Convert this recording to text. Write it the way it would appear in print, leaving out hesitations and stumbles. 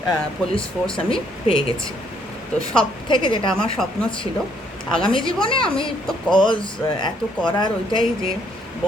Police force আমি পেয়ে গেছি। তো সব থেকে যেটা আমার স্বপ্ন ছিল আগামী জীবনে, আমি তো কজ এত করার ওইটাই যে।